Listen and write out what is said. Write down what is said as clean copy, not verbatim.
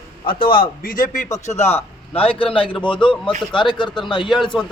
ಅಥವಾ ಬಿಜೆಪಿ ಪಕ್ಷದ ನಾಯಕರನ್ನಾಗಿರ್ಬೋದು ಮತ್ತು ಕಾರ್ಯಕರ್ತರನ್ನ ಹೀಯಾಳಿಸುವಂಥ.